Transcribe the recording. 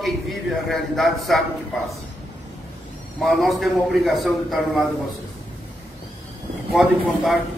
Quem vive a realidade sabe o que passa. Mas nós temos a obrigação de estar no lado de vocês. E podem contar.